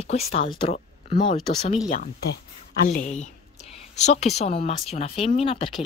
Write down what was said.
E quest'altro molto somigliante a lei. So che sono un maschio e una femmina perché